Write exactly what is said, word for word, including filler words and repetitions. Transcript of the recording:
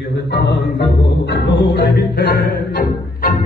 De tango, luna y misterio.